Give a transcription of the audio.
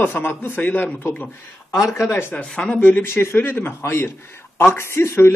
Basamaklı sayılar mı toplam? Arkadaşlar sana böyle bir şey söyledi mi? Hayır. Aksi